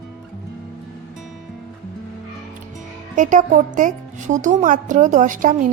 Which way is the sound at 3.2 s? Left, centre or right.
Right.